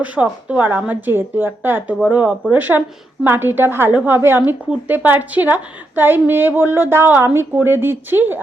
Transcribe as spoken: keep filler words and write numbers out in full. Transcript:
শক্ত, আর আমার যেহেতু একটা এত বড় অপারেশান, মাটিটা ভালোভাবে আমি খুঁড়তে পারছি না, তাই মেয়ে বলল দাও আমি করে দিচ্ছি।